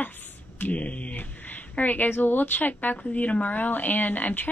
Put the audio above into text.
Yes. Yay. All right, guys, well, we'll check back with you tomorrow, and I'm trying